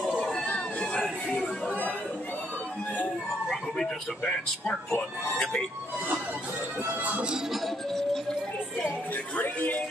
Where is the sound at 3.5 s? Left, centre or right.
Centre.